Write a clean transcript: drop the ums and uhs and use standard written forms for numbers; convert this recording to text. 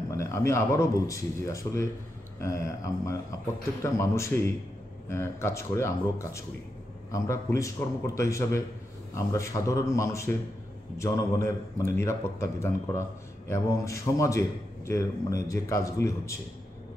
মানে আমি আবারও বলছি যে আসলে প্রত্যেকটা মানুষই কাজ করে, আমরাও কাজ করি। আমরা পুলিশ কর্মকর্তা হিসাবে আমরা সাধারণ মানুষের, জনগণের মানে নিরাপত্তা বিধান করা এবং সমাজের যে মানে যে কাজগুলি হচ্ছে।